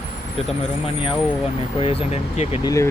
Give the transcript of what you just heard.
જો તમે રોમાનિયા આવો અને કોઈ એજન્ટ એમ કહે કે ડિલિવરી.